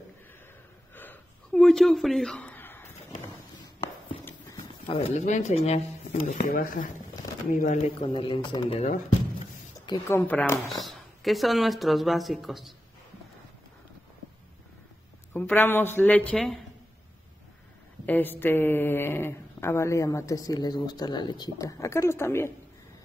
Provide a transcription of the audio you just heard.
Mucho frío. A ver, les voy a enseñar en lo que baja mi Vale con el encendedor. ¿Qué compramos? ¿Qué son nuestros básicos? Compramos leche. A Vale y a Mate si les gusta la lechita. A Carlos también.